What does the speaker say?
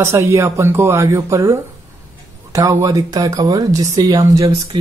सा ये अपन को आगे ऊपर उठा हुआ दिखता है कवर, जिससे ही हम जब स्क्रीन।